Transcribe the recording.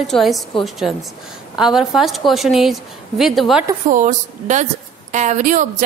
Choice questions. Our first question is, with what force does every object